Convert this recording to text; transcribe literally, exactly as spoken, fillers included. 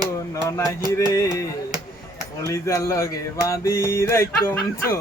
ননাহি রে, কলিজার লগে বাঁধি রাখুম।